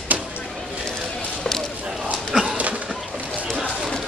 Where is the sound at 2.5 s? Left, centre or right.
Right.